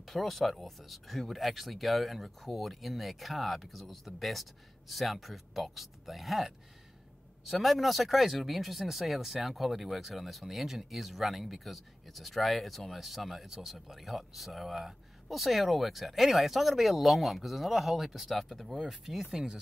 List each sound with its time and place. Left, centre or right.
0.0 s speech: centre
19.3 s speech: centre